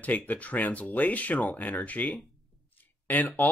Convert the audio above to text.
Take the translational energy and